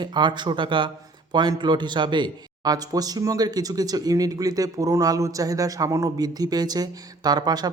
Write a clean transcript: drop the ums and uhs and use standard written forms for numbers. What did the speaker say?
800 টাকা point load হিসাবে। আজ পশ্চিমবঙ্গের কিছু কিছু ইউনিটগুলিতে পুরনো আলুর চাহিদা সামান্য বৃদ্ধি পেয়েছে। তার পাশাপাশি।